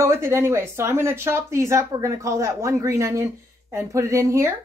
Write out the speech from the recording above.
Go with it anyway. So I'm going to chop these up. We're going to call that one green onion and put it in here.